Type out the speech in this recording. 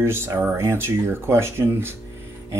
Or answer your questions.